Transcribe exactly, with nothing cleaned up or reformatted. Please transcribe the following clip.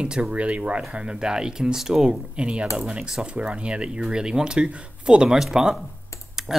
To really write home about. You can install any other Linux software on here that you really want to, for the most part.